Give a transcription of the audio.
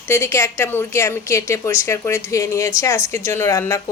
তো এদিকে একটা মুরগি আমি কেটে পরিষ্কার করে ধুয়ে নিয়েছি, আজকের জন্য রান্না।